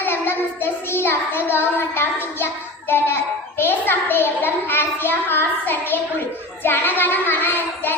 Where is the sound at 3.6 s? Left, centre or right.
Left.